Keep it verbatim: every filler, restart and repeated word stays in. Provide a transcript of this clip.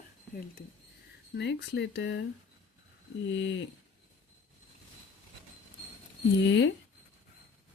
ಹೇಳ್ತೀವಿ. Next letter A. A.